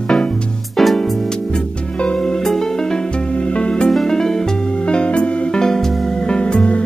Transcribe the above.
(no speech)